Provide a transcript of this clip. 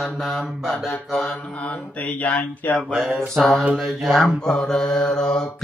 naṃ paṭiggaṇhanti yañca Vesāliyaṃ pure